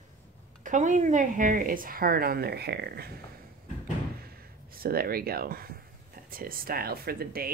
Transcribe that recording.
Combing their hair is hard on their hair. So there we go. That's his style for the day.